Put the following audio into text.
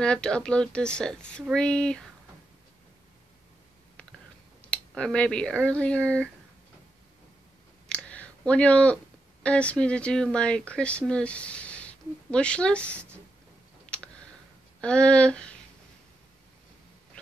I have to upload this at 3 or maybe earlier. When y'all asked me to do my Christmas wish list,